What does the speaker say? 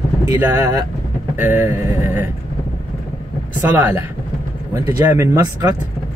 إلى صلالة، وأنت جاي من مسقط.